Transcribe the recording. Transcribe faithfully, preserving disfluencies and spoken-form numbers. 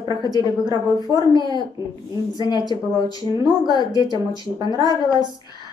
Проходили в игровой форме, занятий было очень много, детям очень понравилось.